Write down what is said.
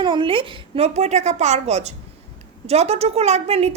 Only 90 টাকা পার গজ। যতটুকু লাগবে নিতে।